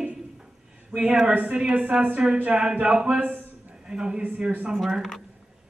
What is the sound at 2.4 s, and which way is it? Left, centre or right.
A man's voice, right.